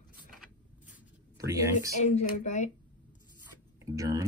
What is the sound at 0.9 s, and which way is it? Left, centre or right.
Writing, centre.